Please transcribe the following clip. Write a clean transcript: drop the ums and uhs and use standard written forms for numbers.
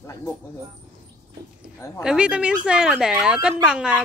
Lạnh bụng các thứ. Đấy, cái vitamin C là để cân bằng.